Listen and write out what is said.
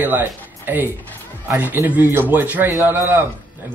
Like, hey, I just interviewed your boy Trey, da, da, da.